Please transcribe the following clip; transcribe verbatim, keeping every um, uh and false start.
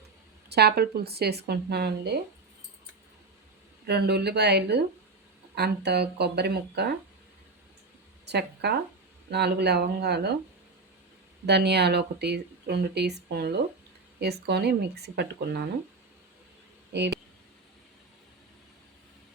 చేపల పులుసు చేసుకుంటున్నాను అండి. రెండు ఉల్లిపాయలు, అంత కొబ్బరి ముక్క, చెక్క, నాలుగు లవంగాలు, ధనియాలు ఒక టీ రెండు టీ స్పూన్లు వేసుకొని మిక్సీ పట్టుకున్నాను.